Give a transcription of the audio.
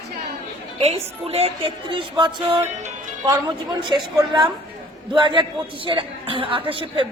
এই স্কুলে 33 বছর কর্মজীবন শেষ করলাম 2025-এর 28শে।